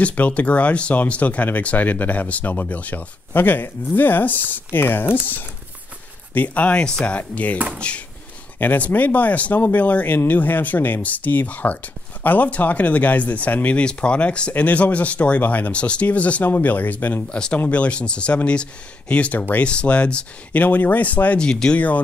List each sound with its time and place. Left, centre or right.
0.1 s speech: left
6.3 s speech: left
7.5 s speech: right
8.5 s speech: left
13.7 s speech: left
16.4 s speech: left
17.3 s speech: left
20.5 s speech: left
21.4 s speech: centre
21.7 s speech: left